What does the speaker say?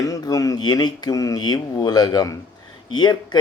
என்றும் இனிக்கும் இவ்வுலகம். இயற்கை.